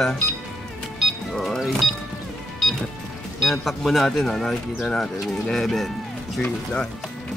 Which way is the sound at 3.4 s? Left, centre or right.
Centre.